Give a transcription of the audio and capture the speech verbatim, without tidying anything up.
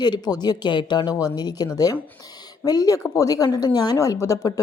ഒരു പൊതിയൊക്കെ ആയിട്ടാണ് വന്നിരിക്കുന്നത്. വലിയൊക്കെ പൊതി കണ്ടിട്ട് ഞാനും അത്ഭുതപ്പെട്ടു.